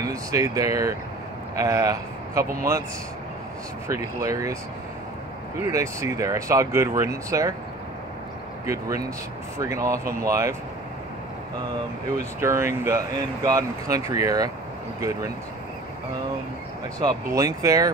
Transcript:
And it stayed there a couple months. It's pretty hilarious. Who did I see there? I saw Good Riddance there. Good Riddance, friggin' awesome live. It was during the End God and Country era of Good Riddance. I saw Blink there.